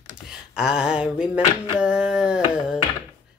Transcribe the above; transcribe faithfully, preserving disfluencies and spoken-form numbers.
I remember.